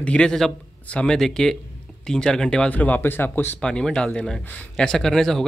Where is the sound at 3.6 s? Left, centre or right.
Centre.